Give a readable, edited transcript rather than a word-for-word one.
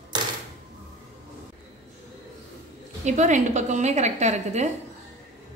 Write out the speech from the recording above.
இப்போ ரெண்டு பக்கமுமே கரெக்டாக இருக்குது.